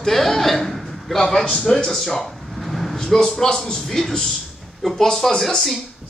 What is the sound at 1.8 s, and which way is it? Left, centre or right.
Speech, centre.